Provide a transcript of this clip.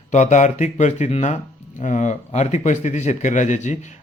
तो आता आर्थिक परिस्थिती शेतकरी राजाची.